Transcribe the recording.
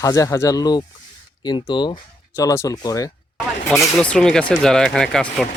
হাজার হাজার লোক কিন্তু চলাচল করে। অনেকগুলো শ্রমিক আছে যারা এখানে কাজ করতে।